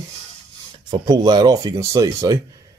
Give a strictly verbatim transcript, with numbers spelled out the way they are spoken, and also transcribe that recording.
If I pull that off, you can see, see?